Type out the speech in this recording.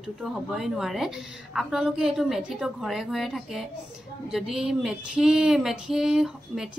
এইটোতো হ'বই নোৱাৰে। আপোনালোকে এইটো মেথিটো ঘৰে ঘৰে থাকে। যদি মেথি।